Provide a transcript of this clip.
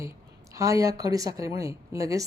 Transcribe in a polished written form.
हा या खडीसाखरेमुळे लगेच.